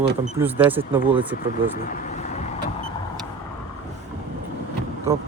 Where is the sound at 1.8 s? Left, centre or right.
Left.